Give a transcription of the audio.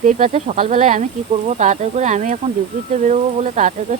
এই পাশে সকালবেলায় আমি কি করব, তাড়াতাড়ি করে আমি এখন ডিউটিতে বেরোবো বলে তাড়াতাড়ি করে।